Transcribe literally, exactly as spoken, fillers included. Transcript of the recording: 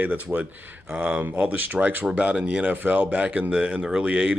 That's what um, all the strikes were about in the N F L back in the in the early eighties.